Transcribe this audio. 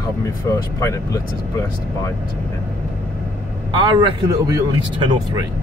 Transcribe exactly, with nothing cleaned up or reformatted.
Having my first pint of Blitzers Blessed by ten. I reckon it'll be at least ten or three.